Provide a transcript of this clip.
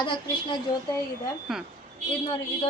ರಾಧಾಕೃಷ್ಣ ಜೊತೆ ಇದೆ. ಇದು ನೋಡಿ, ಇದು.